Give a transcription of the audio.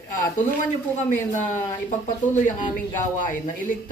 Tulungan niyo po kami na ipagpatuloy ang aming gawain na iligtas.